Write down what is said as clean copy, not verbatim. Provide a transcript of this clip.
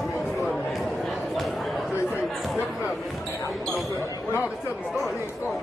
No, just tell him to start. He ain't starting.